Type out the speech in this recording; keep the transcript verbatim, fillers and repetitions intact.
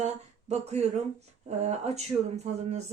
Bakıyorum, açıyorum falınızı.